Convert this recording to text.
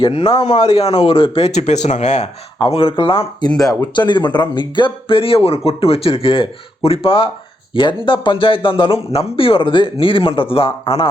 என்ன மாதிரியான ஒரு பேச்சு பேசுனாங்க. அவங்களுக்கெல்லாம் இந்த உச்சநீதிமன்றம் மிகப்பெரிய ஒரு கொட்டு வச்சிருக்கு. குறிப்பாக எந்த பஞ்சாயத்தாக இருந்தாலும் நம்பி வர்றது நீதிமன்றத்தை தான். ஆனால்